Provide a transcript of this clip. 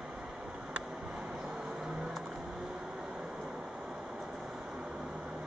(no speech)